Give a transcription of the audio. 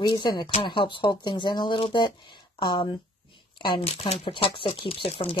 Reason. It kind of helps hold things in a little bit, and kind of protects it, keeps it from